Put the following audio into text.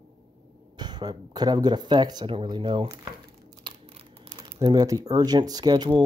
Could have a good effect, I don't really know. Then we got the urgent schedule.